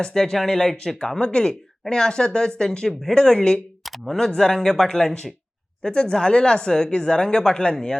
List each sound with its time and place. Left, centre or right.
0.0 s speech: centre
3.8 s speech: centre